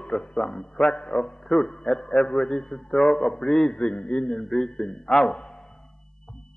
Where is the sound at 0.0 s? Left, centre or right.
Centre.